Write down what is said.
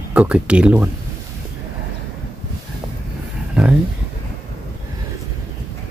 Cực kỳ kín luôn. Đấy.